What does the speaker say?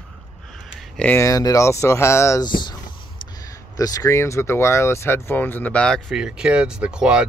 And it also has the screens with the wireless headphones in the back for your kids, the quad